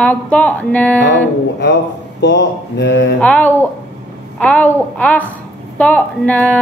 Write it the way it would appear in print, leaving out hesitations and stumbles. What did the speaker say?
Ata'na. Au akhtana. Au akhtana.